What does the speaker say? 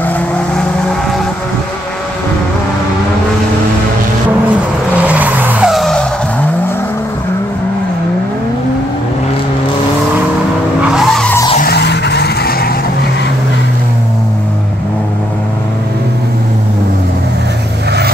(no speech)